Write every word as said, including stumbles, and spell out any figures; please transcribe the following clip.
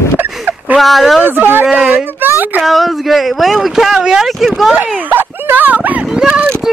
Wow, that was great. That was great. Wait, we can't. We gotta keep going. No, no.